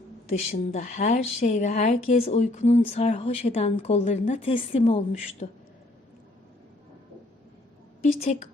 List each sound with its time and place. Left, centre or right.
0.3 s speech: left
8.0 s a woman's voice: left